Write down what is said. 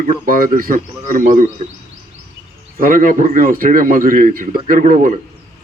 కూడా బాగా తెలిసిన పొలగాని మధు గారు సారంగాపూర్కి నేను స్టేడియం మంజూరు చేయించాడు, దగ్గర కూడా పోలే.